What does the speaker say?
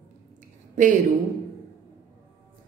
Peru.